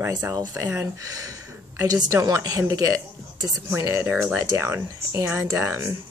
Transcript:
Myself, and I just don't want him to get disappointed or let down. And